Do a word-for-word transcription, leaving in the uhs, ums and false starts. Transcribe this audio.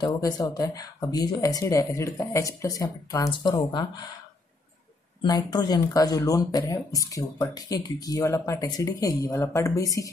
है वो कैसा होता है, अब ये जो एसिड है, एसिड का H plus यहाँ पे ट्रांसफर होगा नाइट्रोजन का जो लोन पेयर है उसके ऊपर, ठीक है, क्योंकि ये वाला पार्ट एसिडिक है, ये वाला पार्ट बेसिक।